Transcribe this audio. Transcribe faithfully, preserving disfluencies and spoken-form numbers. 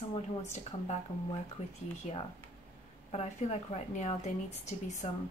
Someone who wants to come back and work with you here. But I feel like right now there needs to be some